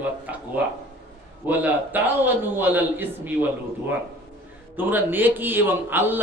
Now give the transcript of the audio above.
তাকওয়া ওয়ালা তাআওয়ানু আলাল ইসমি ওয়াল উদওয়ান। তোমরা নেকি এবং আল্লাহ।